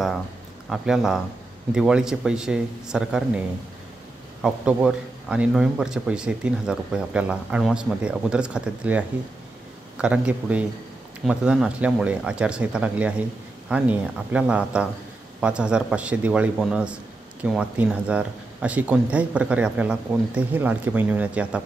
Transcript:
आपल्याला दिवाळीचे पैसे सरकारने ऑक्टोबर आणि नोव्हेंबरचे पैसे 3000 रुपये आपल्याला ॲडव्हान्समध्ये अगोदरच खात्यात दिले आहे, कारण की पुढे मतदान असल्यामुळे आचारसंहिता लागली आहे आणि आपल्याला आता 5500 दिवाळी बोनस किंवा 3000 अशी कोणत्याही प्रकारे आपल्याला कोणतेही लाडकी बहीण योजनेचे आता.